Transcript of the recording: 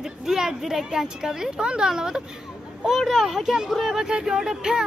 Diğer direkten çıkabilir? Onu da anlamadım. Orada hakem buraya bakarken orada penaltı.